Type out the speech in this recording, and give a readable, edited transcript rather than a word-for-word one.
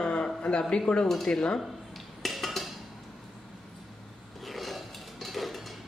அதை அப்படி கூட ஊற்றிடலாம்.